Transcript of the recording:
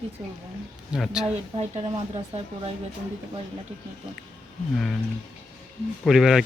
কি চলবো? আচ্ছা। ভাইটারে মাদ্রাসায় পড়াই, বেতন দিতে পারি না ঠিক মতো। পরিবার আর।